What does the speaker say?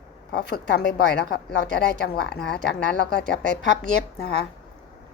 พอฝึกทำบ่อยๆแล้วเราจะได้จังหวะนะคะ จากนั้นเราก็จะไปพับเย็บนะคะ